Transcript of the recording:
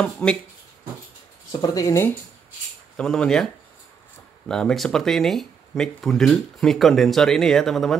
Mic seperti ini teman-teman ya. Nah, mic seperti ini, mic bundel, mic kondensor ini ya teman-teman.